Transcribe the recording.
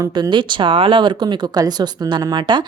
ఉంటుంది. చాలా వరకు మీకు కలిసి వస్తుంది అనమాట.